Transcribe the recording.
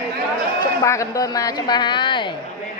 ច្បាស់កណ្ដុយមកច្បាស់ហើយ។